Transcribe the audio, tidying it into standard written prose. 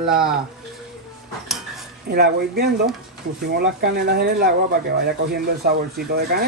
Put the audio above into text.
El agua hirviendo, pusimos las canelas en el agua para que vaya cogiendo el saborcito de canela.